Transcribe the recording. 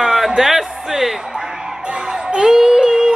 That's sick. Ooh,